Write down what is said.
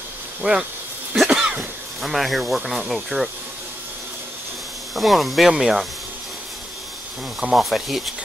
Well, I'm out here working on a little truck. I'm going to build me a... I'm going to come off that hitch.